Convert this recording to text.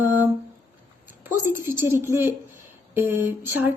Pozitif içerikli şarkı.